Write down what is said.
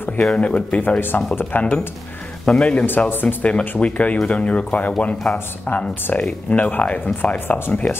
For here, and it would be very sample dependent. Mammalian cells, since they're much weaker, you would only require one pass and say no higher than 5,000 psi.